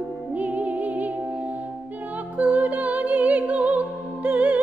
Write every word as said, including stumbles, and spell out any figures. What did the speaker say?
にラクダに乗って。